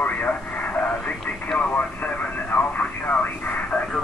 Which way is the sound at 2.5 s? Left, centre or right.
Left.